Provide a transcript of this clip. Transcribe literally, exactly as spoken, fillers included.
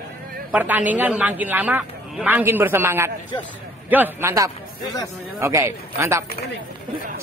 Pertandingan makin lama makin bersemangat. Jos, mantap. Oke, mantap.